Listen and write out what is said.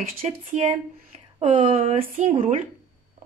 Excepție, singurul.